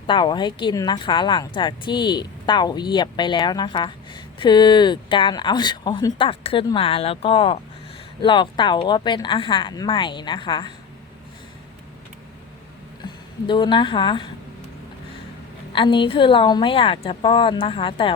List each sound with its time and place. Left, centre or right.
0.1 s a woman's voice: centre
13.5 s a woman's voice: left
15.7 s a woman's voice: left